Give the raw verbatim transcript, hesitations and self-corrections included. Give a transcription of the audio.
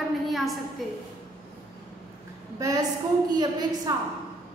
नहीं आ सकते। वयस्कों की अपेक्षा।